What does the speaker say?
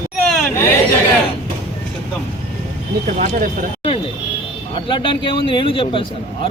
ఇక్కడ మాట్లాడేస్తారా? మాట్లాడడానికి ఏముంది, నేను చెప్పేస్తాను.